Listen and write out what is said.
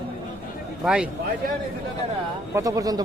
ভাই, কত পর্যন্ত?